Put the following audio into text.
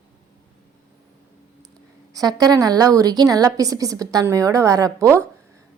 சர்க்கரை நல்லா உருகி நல்லா பிசுபிசுப்பு தன்மையோடு வரப்போ.